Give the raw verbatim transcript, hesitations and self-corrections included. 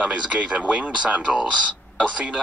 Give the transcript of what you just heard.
Hermes gave him winged sandals. Athena.